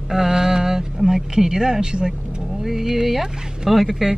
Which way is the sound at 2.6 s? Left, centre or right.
Centre.